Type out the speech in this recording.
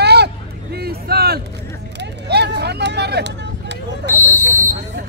20 साल।